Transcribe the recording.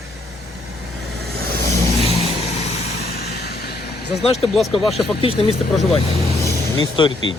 Зазначте, будь ласка, ваше фактичне місце проживання. Місто Ірпінь.